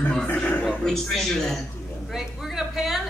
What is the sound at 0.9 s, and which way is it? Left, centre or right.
Speech, centre.